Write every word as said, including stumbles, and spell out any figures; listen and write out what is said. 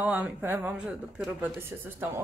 I powiem wam, że dopiero będę się coś tam.